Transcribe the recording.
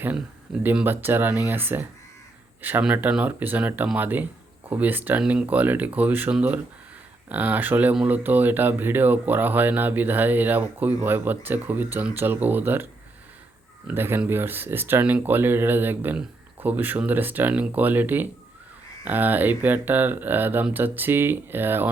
দেখেন ডিম বাচ্চা রানিং আছে, সামনেরটা নর, পিছনেরটা মাদি। খুবই স্ট্যান্ডিং কোয়ালিটি, খুবই সুন্দর। আসলে মূলত এটা ভিডিও করা হয় না বিধায় এরা খুবই ভয় পাচ্ছে, খুবই চঞ্চল কবুতর। দেখেন ভিউয়ার্স, স্ট্যান্ডিং কোয়ালিটিটা দেখবেন, খুবই সুন্দর স্ট্যান্ডিং কোয়ালিটি। এই পেয়ারটার দাম চাচ্ছি।